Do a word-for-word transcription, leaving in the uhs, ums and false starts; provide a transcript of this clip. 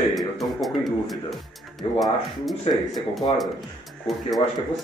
Eu estou um pouco em dúvida. Eu acho, não sei, você concorda? Porque eu acho que é você.